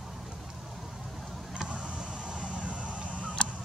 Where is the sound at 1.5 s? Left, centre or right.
Right.